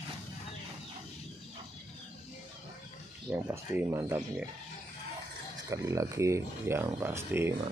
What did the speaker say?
Yang pasti mantap ya. Sekali lagi yang pasti.